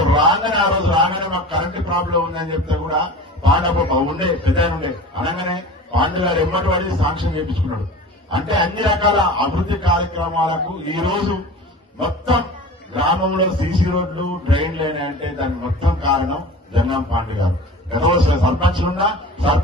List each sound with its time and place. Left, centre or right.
0.0 s a man's voice: centre